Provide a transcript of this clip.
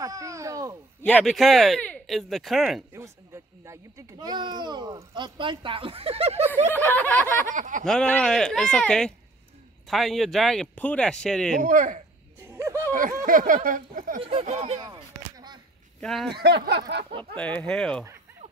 No, yeah, because it's the current. It was the, you think No, no, it's okay. Tighten your drag and pull that shit in. Pull it. God, what the hell?